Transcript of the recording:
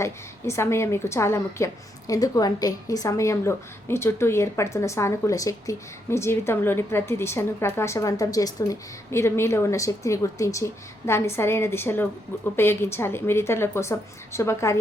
ఈ సమయం మీకు చాలా ముఖ్యం. ఎందుకు అంటే ఈ సమయంలో మీ చుట్టూ ఏర్పడుతున్న సానుకూల శక్తి మీ జీవితంలోని ప్రతి దిశను ప్రకాశవంతం చేస్తుంది. మీరు మీలో ఉన్న శక్తిని గుర్తించి దాన్ని సరైన దిశలో ఉపయోగించాలి. మీరు ఇతరుల కోసం శుభకార్య.